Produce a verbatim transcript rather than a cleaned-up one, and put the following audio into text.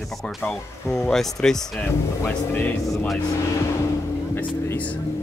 Pra cortar o, O S três. É, o S três e tudo mais. S três?